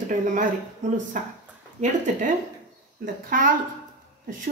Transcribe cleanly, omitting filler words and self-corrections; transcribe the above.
இந்த மாதிரி முழுசாக எடுத்துட்டு இந்த கால்.